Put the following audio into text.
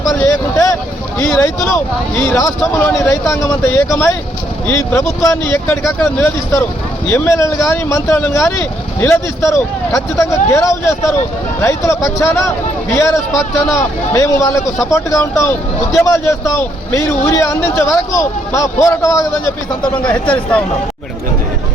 చేయకుంటే ఈ రైతులు, ఈ రాష్ట్రంలోని రైతాంగం అంతా ఏకమై ఈ ప్రభుత్వాన్ని ఎక్కడికక్కడ నిలదీస్తారు. ఎమ్మెల్యేలు కానీ మంత్రులను కానీ నిలదీస్తారు, ఖచ్చితంగా ఘేరావు చేస్తారు. రైతుల పక్షాన, బీఆర్ఎస్ పక్షాన మేము వాళ్లకు సపోర్ట్గా ఉంటాం, ఉద్యమాలు చేస్తాం. మీరు యూరియా అందించే వరకు మా పోరాటం ఆగదని చెప్పి సందర్భంగా హెచ్చరిస్తా ఉన్నాం.